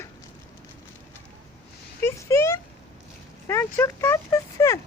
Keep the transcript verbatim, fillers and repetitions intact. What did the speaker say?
Pisim. Sen çok tatlısın.